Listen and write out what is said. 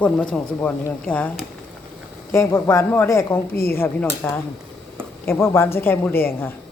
คนมาส่งสุบอนพี่น้องจ้า แกงผักหวานหม้อแรกของปีค่ะพี่น้องจ้า แกงผักหวานใส่ไข่มดแดงค่ะ